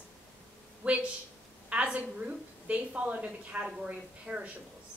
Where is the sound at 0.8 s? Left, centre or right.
Centre.